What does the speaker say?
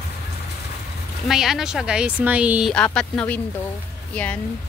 May ano siya guys, may apat na window. Yan.